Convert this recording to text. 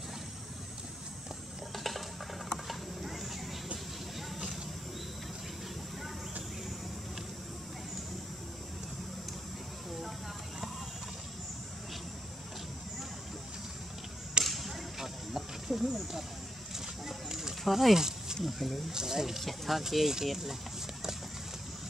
ថតអីចេះថតគេទៀតណា។